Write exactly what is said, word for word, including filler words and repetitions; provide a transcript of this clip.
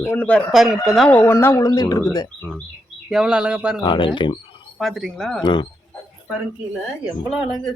ஒன்று பாரு பாருங்க, இப்போதான் ஒவ்வொன்றா உளுந்துட்டு இருக்குது. ம். எவ்வளோ அழகா பாருங்க. காலையில் டைம். பார்த்துட்டீங்களா? ம். பாருங்க, கீழே எவ்வளோ அழகு.